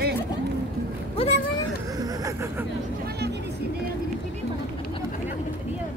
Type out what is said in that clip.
Udah. Lagi di sini, lagi di video.